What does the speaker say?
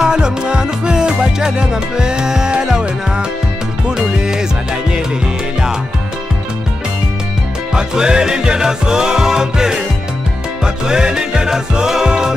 Mncane ufike batshele ngempela wena ikhululeza lanyelela. Bagcwele indlela zonke, bagcwele indlela zonke.